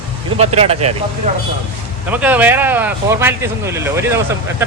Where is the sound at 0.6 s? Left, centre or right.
Centre.